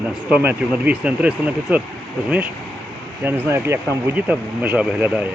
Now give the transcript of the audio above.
На 100 метрів, на 200, на 300, на 500. Розумієш? Я не знаю, як там в воді та межа виглядає.